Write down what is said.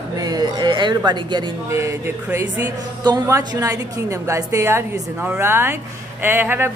Everybody getting the crazy. Don't watch United Kingdom, guys. They are using, all right? Have a